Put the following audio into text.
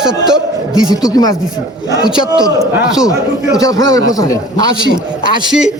75 দিছি, তুই কি মাছ দিছি? 75 80 75 80 80।